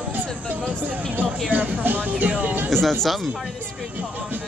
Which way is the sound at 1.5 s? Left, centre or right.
Right.